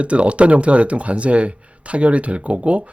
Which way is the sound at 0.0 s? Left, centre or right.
Right.